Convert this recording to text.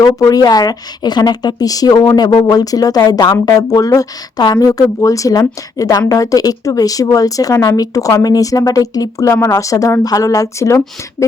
পরি। আর এখানে একটা পিসি ও নেবো বলছিল, তাই দামটা বললো। তাই আমি ওকে বলছিলাম যে দামটা হয়তো একটু বেশি বলছে, কারণ আমি একটু কমে নিয়েছিলাম। বাট এই ক্লিপগুলো আমার অসাধারণ ভালো লাগছিল।